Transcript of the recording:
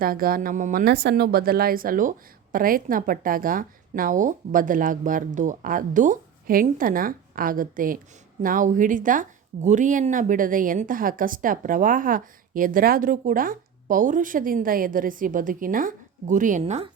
ನಮ್ಮ ಮನಸ್ಸನ್ನು ಬದಲಾಯಿಸಲು ಪ್ರಯತ್ನ ಪಟ್ಟಾಗ ನಾವು ಬದಲಾಗಬಾರ್ದು, ಅದು ಹೆಣ್ತನ ಆಗುತ್ತೆ. ನಾವು ಹಿಡಿದ ಗುರಿಯನ್ನು ಬಿಡದೆ ಎಂತಹ ಕಷ್ಟ ಪ್ರವಾಹ ಎದುರಾದರೂ ಕೂಡ ಪೌರುಷದಿಂದ ಎದುರಿಸಿ ಬದುಕಿನ ಗುರಿಯನ್ನು.